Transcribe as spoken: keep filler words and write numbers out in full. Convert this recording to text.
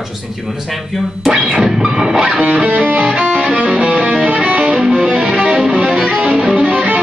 Faccio sentire un esempio.